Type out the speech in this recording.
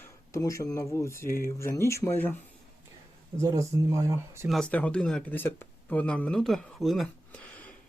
Тому що на вулиці вже ніч майже. Зараз знімаю 17 година 51 минута, хвилина.